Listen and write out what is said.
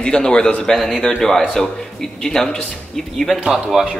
You don't know where those have been, and neither do I. So, you know, just, you've been taught to wash your